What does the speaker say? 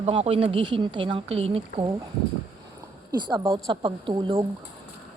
Habang ako'y naghihintay ng clinic ko is about sa pagtulog.